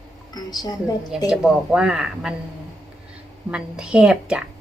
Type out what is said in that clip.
ชาร์จแบต อยากจะบอกว่ามันแทบจะ